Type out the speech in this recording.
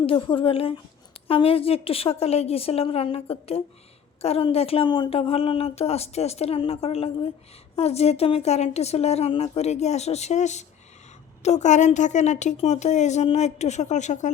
দুপুরবেলায়। আমি আজ একটু সকালে গিয়েছিলাম রান্না করতে, কারণ দেখলাম মনটা ভালো না, তো আস্তে আস্তে রান্না করা লাগবে। আর যেহেতু আমি কারেন্টের চুলায় রান্না করি, গ্যাসও শেষ, তো কারেন্ট থাকে না ঠিক মতো, এই জন্য একটু সকাল সকাল।